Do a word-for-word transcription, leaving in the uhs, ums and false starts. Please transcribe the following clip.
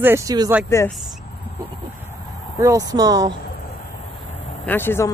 This, she was like this. Real small. Now she's almost.